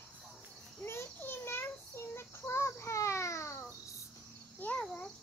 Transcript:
Mickey Mouse in the clubhouse. Yeah, that's